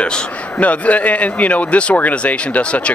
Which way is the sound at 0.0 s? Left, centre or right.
Left.